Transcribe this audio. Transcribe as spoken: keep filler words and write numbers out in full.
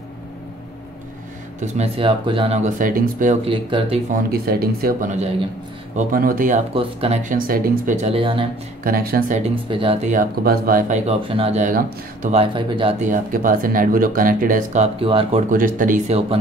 तो इसमें से आपको जाना होगा सेटिंग्स पे और क्लिक करते ही फ़ोन की सेटिंग्स से ओपन हो जाएगी। ओपन होते ही आपको कनेक्शन सेटिंग्स पे चले जाना है। कनेक्शन सेटिंग्स पे जाते ही आपके पास वाईफाई का ऑप्शन आ जाएगा। तो वाईफाई पे जाते ही आपके पास है नेटवर्क जो कनेक्टेड है इसका आप Q R code कुछ इस तरीके से ओपन।